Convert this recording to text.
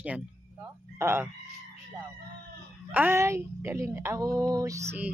Yan. Oo. Ay, galing. Oh, si.